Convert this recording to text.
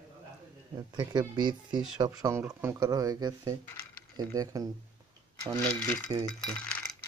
এর থেকে বীজ সব সংরক্ষণ করা হয়ে গেছে। এই দেখেন অনেক বেশি হয়েছে।